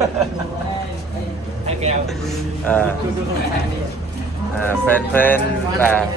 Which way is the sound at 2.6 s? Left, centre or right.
Centre.